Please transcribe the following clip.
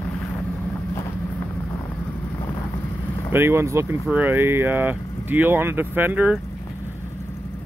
If anyone's looking for a deal on a Defender,